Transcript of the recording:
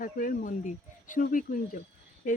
ঠাকুরের মন্দির সুরভিকুঞ্জ। এই।